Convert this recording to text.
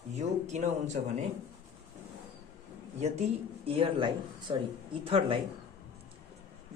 यो किन हुन्छ भने यदि एयरलाई, सरी, इथरलाई।